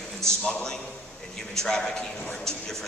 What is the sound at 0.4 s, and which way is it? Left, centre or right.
A man's voice, centre.